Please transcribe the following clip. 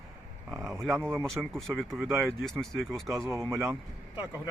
Оглянули машинку, все відповідає дійсності, як розказував Омелян. Так,